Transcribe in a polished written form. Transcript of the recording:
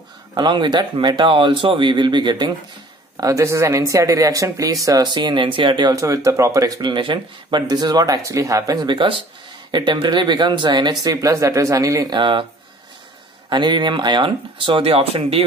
Along with that, meta also we will be getting. This is an NCERT reaction. Please see in NCERT also with the proper explanation. But this is what actually happens, because it temporarily becomes NH3 plus, that is anilinium ion. So the option D